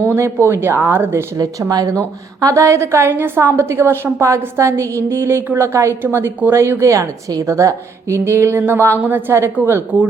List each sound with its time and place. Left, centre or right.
0.1 s a woman's voice: right
1.7 s a woman's voice: right